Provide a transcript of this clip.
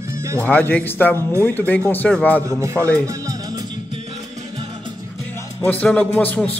Um rádio aí que está muito bem conservado, como eu falei. Mostrando algumas funções.